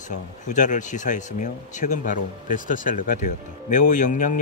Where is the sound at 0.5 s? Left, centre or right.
Left.